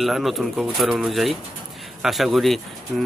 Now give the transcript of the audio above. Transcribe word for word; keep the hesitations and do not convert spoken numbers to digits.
নতুন কবুতর অনুযায়ী আশা করি।